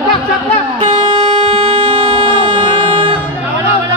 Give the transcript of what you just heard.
Shot clock.